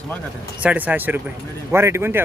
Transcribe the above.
650 रुपये. व्हरायटी कोणती?